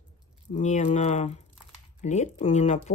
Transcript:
Не на лит, не на пол.